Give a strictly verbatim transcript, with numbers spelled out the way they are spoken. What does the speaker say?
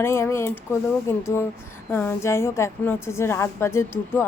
আমি এন্ড করে দেবো, কিন্তু যাই হোক, এখন হচ্ছে যে রাত বাজে দুটো।